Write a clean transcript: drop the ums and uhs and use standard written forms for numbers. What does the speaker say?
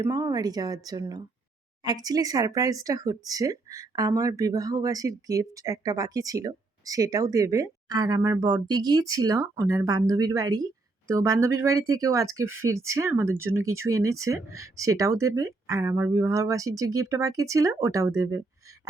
মামা বাড়ি যাওয়ার জন্য। অ্যাকচুয়ালি সারপ্রাইজটা হচ্ছে আমার বিবাহবার্ষিকীর গিফট একটা বাকি ছিল, সেটাও দেবে। আর আমার বড়দি গিয়েছিল ওনার বান্ধবীর বাড়ি, তো বান্ধবীর বাড়ি থেকেও আজকে ফিরছে, আমাদের জন্য কিছু এনেছে, সেটাও দেবে। আর আমার বিবাহবার্ষিকীর যে গিফটটা বাকি ছিল ওটাও দেবে।